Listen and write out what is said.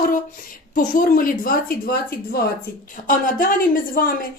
По формулі 20-20-20. А надалі ми з вами.